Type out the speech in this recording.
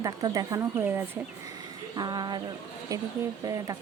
Doctor দেখানো হয়ে গেছে। আর এদিকে।